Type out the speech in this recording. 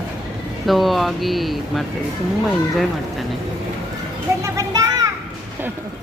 Slow ಆಗಿ ಇದು ಮಾಡ್ತಾಯಿದ್ದೀವಿ. ತುಂಬ ಎಂಜಾಯ್ ಮಾಡ್ತಾನೆ. ಬಂದ ಬಂದ.